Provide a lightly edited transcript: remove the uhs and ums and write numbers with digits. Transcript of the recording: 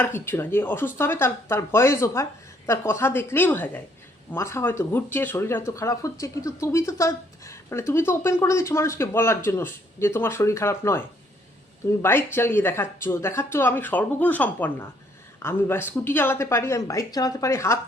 আর কিচ্ছু না। যে অসুস্থ হবে তার তার ভয়েস ওভার, তার কথা দেখলেই বোঝা যায় মাথা হয়তো ঘুরছে, শরীর হয়তো খারাপ হচ্ছে, কিন্তু তুমি তো তার মানে তুমি তো ওপেন করে দিচ্ছ মানুষকে বলার জন্য যে তোমার শরীর খারাপ নয়। তুমি বাইক চালিয়ে দেখাচ্ছ, দেখাচ্ছ আমি সর্বগুণ সম্পন্না, আমি বা স্কুটি চালাতে পারি, আমি বাইক চালাতে পারি, হাত।